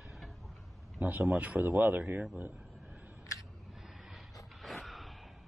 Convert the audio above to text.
Not so much for the weather here, but.